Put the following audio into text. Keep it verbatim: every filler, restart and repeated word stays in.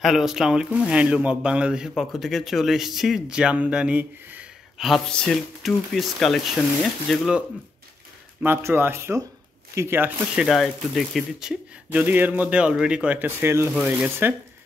Hello, আসসালামু আলাইকুম। Handloom of বাংলাদেশের পক্ষ থেকে চলে এসেছি Jamdani half silk two piece collection নিয়ে, যেগুলো মাত্র আসলো। কী কী আসলো সেটা একটু দেখিয়ে দিচ্ছি। যদি এর মধ্যে অলরেডি কয়েকটা সেল হয়ে গেছে।